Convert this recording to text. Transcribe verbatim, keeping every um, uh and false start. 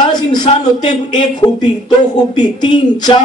बाज़ इंसान होते हैं एक खूबी, दो खूबी, तीन, चार।